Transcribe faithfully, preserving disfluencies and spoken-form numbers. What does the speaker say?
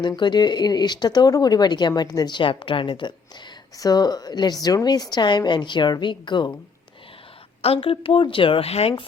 നിങ്ങൾക്കൊരു ഇഷ്ടത്തോടു കൂടി പഠിക്കാൻ പറ്റുന്നൊരു ചാപ്റ്ററാണിത്. So let's don't waste time and here we go. Uncle Podger hangs.